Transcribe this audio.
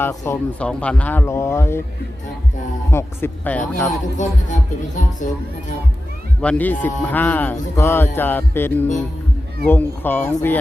คม 2568 ครับ ทุกคนนะครับจะมีความสุขนะครับ วันที่ 15 ก็จะเป็นวงของเวีย